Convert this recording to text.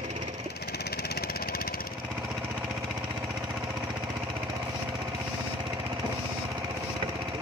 (no speech)